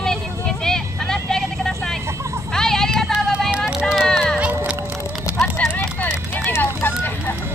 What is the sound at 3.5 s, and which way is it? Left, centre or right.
Run, centre.